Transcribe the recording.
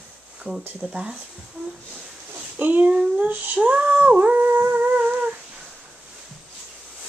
Go to the bathroom and the shower.